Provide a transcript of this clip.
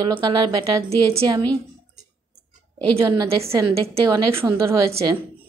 Yellow colour batter দিয়েছি আমি, এই জন্য দেখছেন দেখতে অনেক সুন্দর হয়েছে।